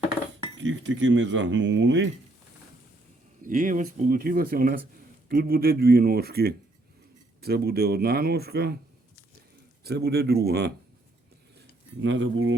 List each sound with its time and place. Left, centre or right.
0.6 s speech: right
3.4 s speech: right
9.8 s speech: right
11.5 s cutlery: right